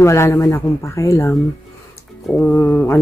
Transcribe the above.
Wala naman akong pakialam kung ano.